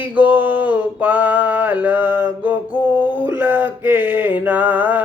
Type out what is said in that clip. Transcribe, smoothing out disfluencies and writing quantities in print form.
ગોપાલ ગોકુલ કે.